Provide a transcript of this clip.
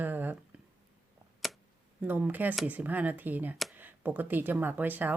นมแค่45นาทีเนี่ย ปกติจะหมักไว้เช้า